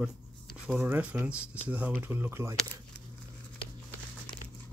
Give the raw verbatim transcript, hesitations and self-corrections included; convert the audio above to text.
But for a reference, this is how it will look like.